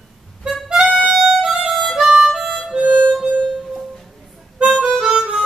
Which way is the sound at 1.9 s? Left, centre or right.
Centre.